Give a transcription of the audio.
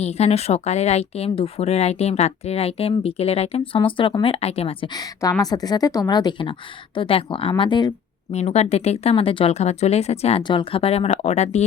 এখানে সকালের আইটেম, দুপুরের আইটেম, রাত্রের আইটেম, বিকেলের আইটেম, সমস্ত রকমের আইটেম আছে। তো আমার সাথে সাথে তোমরাও দেখে নাও। তো দেখো, আমাদের মেনু কার্ড দেখতে দেখতে আমাদের জলখাবার চলে এসেছে। আর জলখাবারে আমরা অর্ডার দিয়ে।